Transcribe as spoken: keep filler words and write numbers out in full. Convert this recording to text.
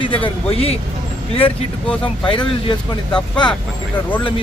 దగ్గరకు పోయి clear chit కోసం పైరవీలు చేసుకొని తప్ప ఇక్కడ రోడ్ల మీద.